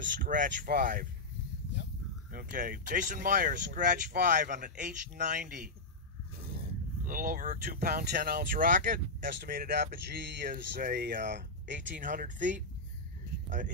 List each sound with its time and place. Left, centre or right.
0.2 s speech: right
2.3 s speech: right